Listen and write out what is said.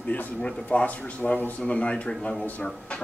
This is what the phosphorus levels and the nitrate levels are.